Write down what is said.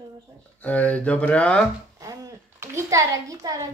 Dobra. Gitara, gitara.